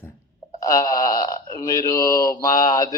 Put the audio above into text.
మీరు మా.